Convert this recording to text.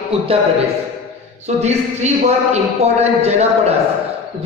Uttar Pradesh. So these three were important Janapadas.